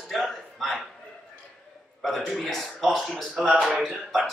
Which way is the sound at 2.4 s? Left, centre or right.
Centre.